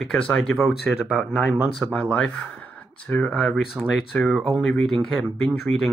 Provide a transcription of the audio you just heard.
Because I devoted about 9 months of my life to recently to only reading him, binge reading.